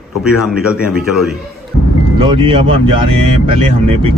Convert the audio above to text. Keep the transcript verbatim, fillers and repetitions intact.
तो फिर हम निकलते हैं अभी। चलो जी, लो जी, अब हम जा रहे हैं। पहले हमने पिक।